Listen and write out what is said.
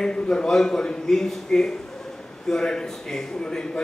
To the Royal College means कि you are at stake. उन्होंने।